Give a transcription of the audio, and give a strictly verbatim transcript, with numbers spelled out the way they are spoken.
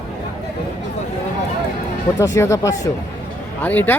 পঁচাশি হাজার পাঁচশো। আর এটা?